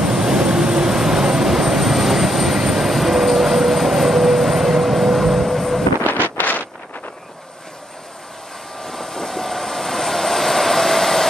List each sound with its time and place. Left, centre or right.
0.0 s vehicle: centre
6.2 s wind noise: left
8.8 s vehicle: centre